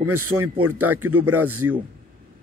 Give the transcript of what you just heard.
Começou a importar aqui do Brasil.